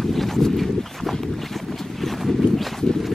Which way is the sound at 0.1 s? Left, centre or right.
Centre.